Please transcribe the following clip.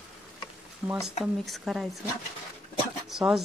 मस्त मिक्स करायचं. सॉस.